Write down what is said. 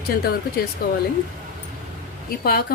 వచ్చేంత వరకు చేసుకోవాలి. ఈ పాకం.